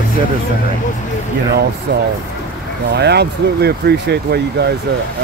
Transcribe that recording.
Citizenry, you know, so no, I absolutely appreciate the way you guys